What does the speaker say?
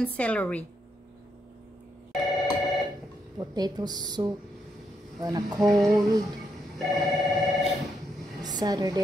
Celery. Potato soup on a cold Saturday.